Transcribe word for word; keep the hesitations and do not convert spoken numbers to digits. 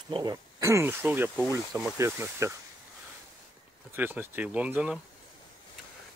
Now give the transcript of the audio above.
Снова шел я по улицам окрестностях, окрестностей Лондона.